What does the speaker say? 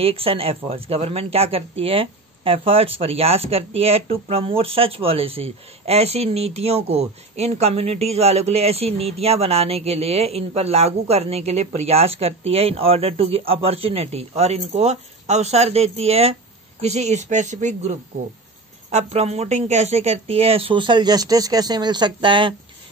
Makes and efforts, government क्या करती है? एफर्ट्स, प्रयास करती है to promote such policies, ऐसी नीतियों को इन कम्युनिटीज़ वालों के लिए ऐसी नीतियां बनाने के लिए, इन पर लागू करने के लिए प्रयास करती है। In order to give opportunity, और इनको अवसर देती है किसी स्पेसिफिक ग्रुप को। अब प्रमोटिंग कैसे करती है, सोशल जस्टिस कैसे मिल सकता है?